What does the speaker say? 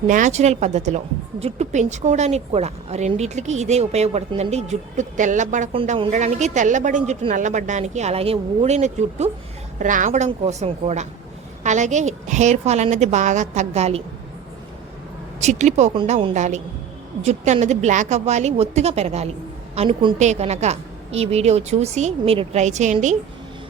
Natural పద్ధతిలో జుట్టు పెంచుకోవడానికి కూడా రెండిట్లకి ఇదే ఉపయోగపడుతుందండి. జుట్టు తెల్లబడకుండా ఉండడానికి, తెల్లబడిన జుట్టు నల్లబడడానికి, అలాగే ఊడిన జుట్టు రావడం కోసం కూడా, అలాగే హెయిర్ ఫాల్ అన్నది బాగా తగ్గాలి, చిట్లిపోకుండా ఉండాలి, జుట్టు అన్నది బ్లాక్ అవ్వాలి, ఒత్తుగా పెరగాలి అనుకుంటే కనుక ఈ వీడియో చూసి మీరు ట్రై చేయండి.